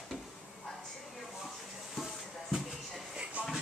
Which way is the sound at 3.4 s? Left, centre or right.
Right.